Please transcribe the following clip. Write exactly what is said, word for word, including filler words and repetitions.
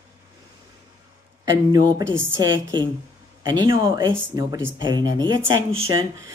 And nobody's taking any notice, nobody's paying any attention.